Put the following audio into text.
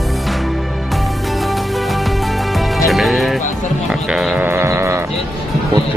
Sini ada kode.